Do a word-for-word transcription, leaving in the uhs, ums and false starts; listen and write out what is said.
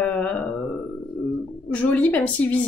Euh, joli, même si visible.